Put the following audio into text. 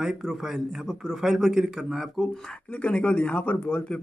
My profile, यहाँ पर profile पर क्लिक करना है आपको। क्लिक करने के बाद यहाँ पर वॉलपेपर।